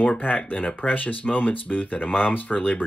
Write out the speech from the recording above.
More packed than a Precious Moments booth at a Moms for Liberty.